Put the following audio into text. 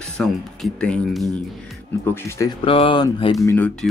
Opção que tem no Poco X3 Pro, no Redmi Note.